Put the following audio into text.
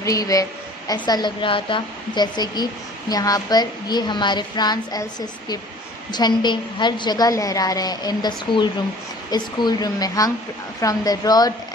Everywhere. ऐसा लग रहा था जैसे कि यहाँ पर ये हमारे फ्रांस एल्सेस के झंडे हर जगह लहरा रहे हैं। In the school room, school room में, hung from the rod.